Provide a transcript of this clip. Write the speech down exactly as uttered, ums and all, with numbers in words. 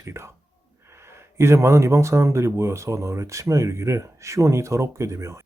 이제 많은 이방 사람들이 모여서 너를 치며 이르기를 시온이 더럽게 되며.